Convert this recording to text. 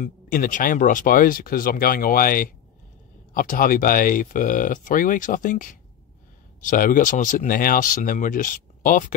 In the chamber, I suppose, because I'm going away up to Hervey Bay for 3 weeks, I think. So we've got someone sitting in the house, and then we're just off.